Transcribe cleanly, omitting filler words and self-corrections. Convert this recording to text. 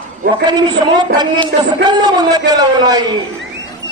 1 నిమిషము 12 సెకండ్లు ముందంజలో ఉన్నాయి.